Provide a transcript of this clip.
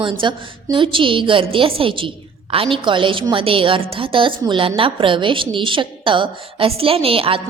मजनूची गर्दी असायची. आणि कॉलेजमध्ये अर्थातच मुलांना प्रवेश निःशक्त असल्याने आत.